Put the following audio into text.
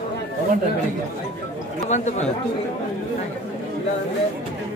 ತಗೊಂಡ್ರೆ ಬೆಳಿಗ್ಗೆ.